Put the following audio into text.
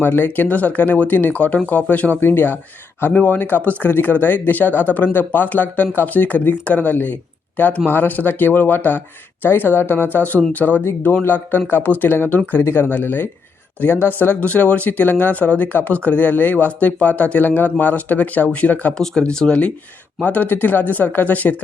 मारले आहे. केंद्र सरकारने वतीने cotton corporation of India हमीभावाने कापूस खरेदी करत आहे. देशात आतापर्यंत 5 लाख टन कापसाची खरेदी करण्यात आली आहे. त्यात महाराष्ट्राचा केवळ वाटा 40,000 टनाचा असून सर्वाधिक 2 लाख टन कापूस तेलंगणातून खरेदी करण्यात आलेला आहे. तर यंदा सलग दुसऱ्या वर्षी तेलंगणात सर्वाधिक कापूस खरेदी झाली आहे. वास्तविक पाहता तेलंगणात महाराष्ट्रापेक्षा उशिरा कापूस खरेदी सुरू झाली. मात्र तेथील राज्य सरकारच्या शेतकरी.